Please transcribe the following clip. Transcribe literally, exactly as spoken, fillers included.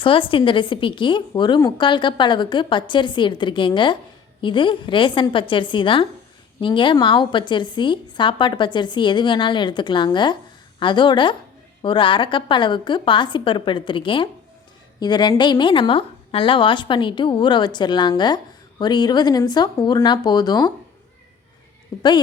First இந்த ரெசிபிக்கு ஒரு முக்கால் கப் அளவுக்கு பச்சரிசி எடுத்திருக்கேங்க. இது ரேஷன் பச்சரிசி தான். நீங்கள் மாவு பச்சரிசி, சாப்பாட்டு பச்சரிசி எது வேணாலும் எடுத்துக்கலாங்க. அதோட ஒரு அரை கப் அளவுக்கு பாசிப்பருப்பு எடுத்திருக்கேன். இது ரெண்டையுமே நம்ம நல்லா வாஷ் பண்ணிவிட்டு ஊற வச்சிடலாங்க. ஒரு இருபது நிமிஷம் ஊறினா போதும். இப்போ.